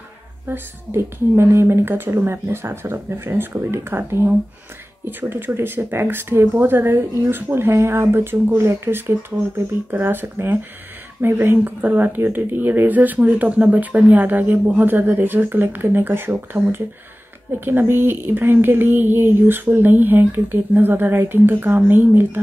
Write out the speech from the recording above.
बस देखी मैंने कहा चलो मैं अपने साथ साथ अपने फ्रेंड्स को भी दिखाती हूँ। ये छोटे छोटे से पैक्स थे, बहुत ज़्यादा यूज़फुल हैं, आप बच्चों को लेटर्स के तौर पे भी करा सकते हैं। मैं इब्राहिम को करवाती होती थी। ये रेज़र्स मुझे तो अपना बचपन याद आ गया, बहुत ज़्यादा रेज़र कलेक्ट करने का शौक़ था मुझे, लेकिन अभी इब्राहिम के लिए ये यूज़फुल नहीं है क्योंकि इतना ज़्यादा राइटिंग का काम नहीं मिलता।